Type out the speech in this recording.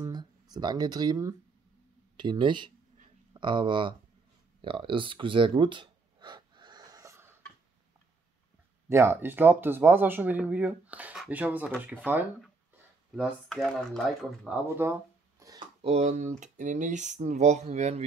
Sind angetrieben, die nicht, aber ja, ist sehr gut. Ja, ich glaube, das war's auch schon mit dem Video. Ich hoffe, es hat euch gefallen. Lasst gerne ein Like und ein Abo da. Und in den nächsten Wochen werden wir